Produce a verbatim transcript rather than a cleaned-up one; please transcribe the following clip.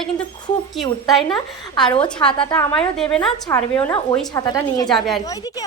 কিন্তু খুব কিউট, তাই না? আর ও ছাতাটা আমায়ও দেবে না, ছাড়বেও না, ওই ছাতাটা নিয়ে যাবে আর কি।